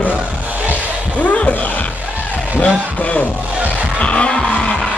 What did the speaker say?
Let's go.